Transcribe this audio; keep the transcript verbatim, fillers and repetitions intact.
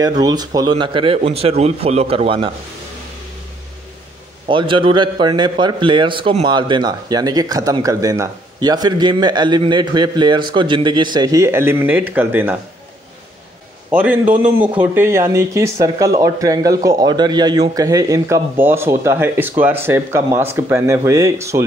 Rules follow ना करे उनसे रूल फॉलो करवाना और ज़रूरत पड़ने पर प्लेयर्स को मार देना यानी कि ख़त्म कर देना, या फिर गेम में एलिमिनेट हुए प्लेयर्स को ज़िंदगी से ही एलिमिनेट कर देना। और इन दोनों मुखौटे यानी कि सर्कल और ट्रायंगल को ऑर्डर या यूं कहे इनका बॉस होता है स्क्वायर शेप का मास्क पहने हुए सोल्जर।